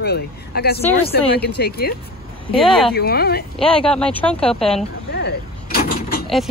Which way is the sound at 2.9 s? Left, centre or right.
Left.